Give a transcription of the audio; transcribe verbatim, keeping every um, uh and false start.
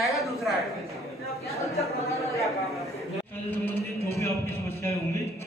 आएगा दूसरा आएगा। संबंधित जो भी आपकी समस्याएं होंगी।